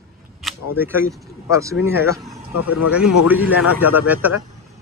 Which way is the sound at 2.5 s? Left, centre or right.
Left.